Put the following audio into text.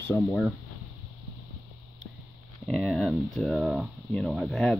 Somewhere. And, you know, I've had